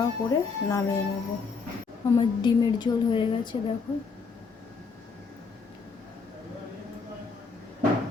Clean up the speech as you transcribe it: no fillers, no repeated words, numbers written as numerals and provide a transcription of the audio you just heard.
করে নামিয়ে নেব। আমার ডিমের ঝোল হয়ে গেছে, দেখো।